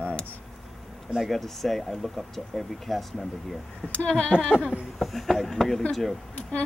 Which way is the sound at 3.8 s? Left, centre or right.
Left.